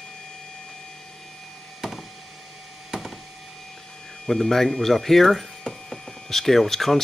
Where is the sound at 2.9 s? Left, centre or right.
Right.